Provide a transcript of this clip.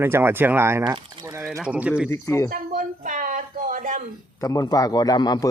ในจังหวัดเชียงรายนะ ผมจะปิดที่ ตำบลป่าก่อดำ ตำบลป่าก่อดำอำเภอ